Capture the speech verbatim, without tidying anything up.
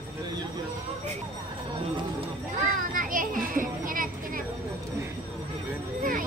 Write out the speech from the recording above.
No, not your hand. Cannot, cannot.